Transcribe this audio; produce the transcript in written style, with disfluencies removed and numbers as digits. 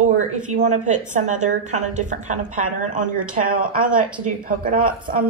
Or if you want to put some other kind of different kind of pattern on your towel, I like to do polka dots on